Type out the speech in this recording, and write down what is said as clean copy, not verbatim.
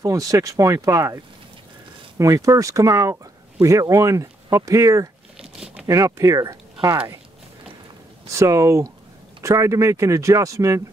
And 6.5. When we first come out, we hit one up here and up here, high. So tried to make an adjustment.